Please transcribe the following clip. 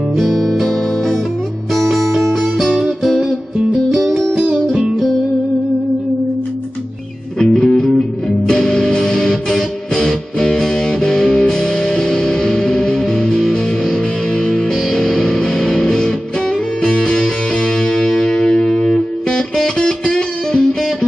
(no speech)